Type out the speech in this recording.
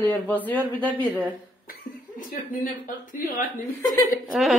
Bozuyor bir de biri. Önüne baktırıyor annem. Evet.